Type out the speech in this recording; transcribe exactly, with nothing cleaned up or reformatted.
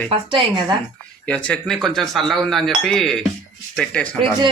First time కదా. ఇక చట్నీ కొంచెం చల్లగా ఉందని చెప్పి పెట్టేసిన. ఫ్రిడ్జ్.